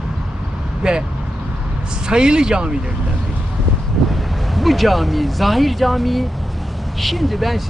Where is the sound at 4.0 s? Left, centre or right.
Centre.